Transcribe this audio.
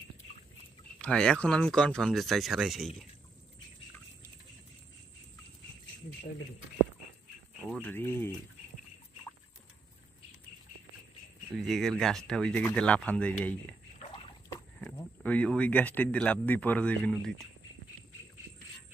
হ্যাঁ, এখন আমি কনফার্ম যে চাই ছাড়াই চাই। ওরে, ওই জায়গার গাছটা ওই জায়গায় দিয়ে লাফান যাইবে, আইয়া ওই গাছটা দিয়ে লাফ দিয়ে পরে যাইবে নদীতে।